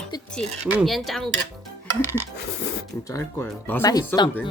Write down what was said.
그치? 응. 얜 짱구. 좀 짤 거야. 맛은 있어 근데.